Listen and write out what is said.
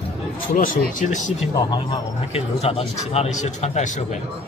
除了手机的息屏导航以外，我们还可以流转到你其他的一些穿戴设备。